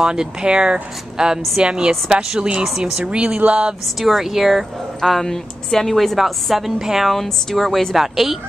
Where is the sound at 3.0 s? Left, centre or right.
Right.